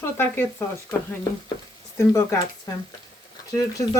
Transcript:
Takie coś, kochani, z tym bogactwem. Czy